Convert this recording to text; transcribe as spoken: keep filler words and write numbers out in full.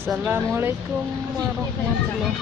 Assalamualaikum warahmatullahi.